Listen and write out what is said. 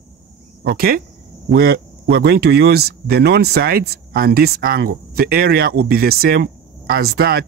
Okay, we're going to use the known sides and this angle. The area will be the same as that.